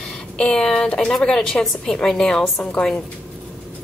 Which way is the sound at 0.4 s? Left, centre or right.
Centre.